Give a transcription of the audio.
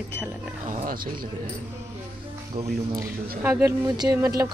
अच्छा लग रहा है। हाँ सही लग रहा है, गोगलू मोगलू। अगर मुझे मतलब।